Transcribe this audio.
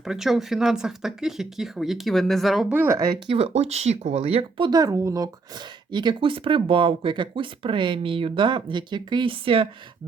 Причому в фінансах таких, які ви не заробили, а які ви очікували, як подарунок, як якусь прибавку, як якусь премію, да, як якийсь.